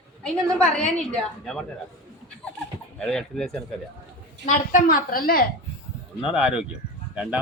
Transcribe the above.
അതിനൊന്നും പറയാനില്ല. ഞാൻ പറഞ്ഞുതരാം. അയാൾ ഹെൽത്തിന്റെ എനിക്കറിയാം. നടത്തം മാത്രല്ലേ? ഒന്നാമത് ആരോഗ്യം, രണ്ടാമത്.